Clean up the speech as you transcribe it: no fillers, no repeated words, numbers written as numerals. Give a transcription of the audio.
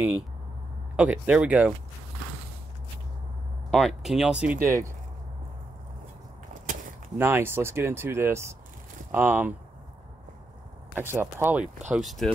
Okay, there we go. All right, can y'all see me dig? Nice. Let's get into this. Actually, I'll probably post this.